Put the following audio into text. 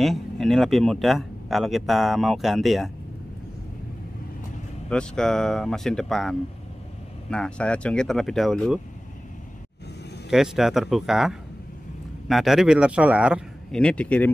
Ini lebih mudah kalau kita mau ganti ya. Terus ke mesin depan. Nah, saya jungkit terlebih dahulu. Oke, sudah terbuka. Nah, dari filter solar ini dikirim.